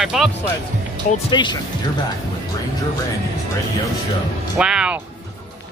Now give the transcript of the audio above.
Bobsleds, hold station. You're back with Ranger Randy's radio show. Wow.